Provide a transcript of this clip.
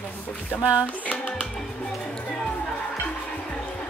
Un poquito más.